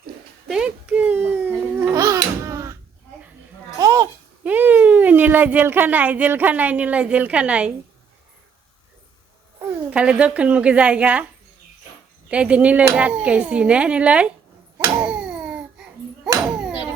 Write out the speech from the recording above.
নিলয় জেলখানায়, জেলখানায়, নিলয় জেলখানায়, খালি দক্ষিণমুখী জায়গা। তাই তো নিলয় আটকাইছি নে নিলয়।